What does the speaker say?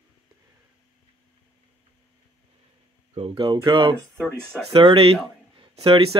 Go, go, go. 30 seconds. 30, 30.